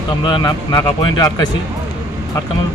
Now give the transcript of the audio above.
তো আমরা নাকা পয়েন্টে আটকাইছি। আটকানোর।